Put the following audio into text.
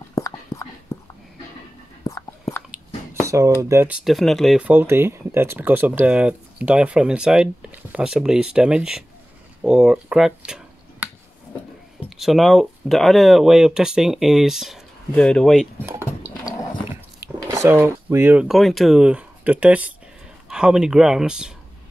So that's definitely faulty. That's because of the diaphragm inside, possibly is damaged or cracked. So now the other way of testing is the weight. So we are going to test how many grams.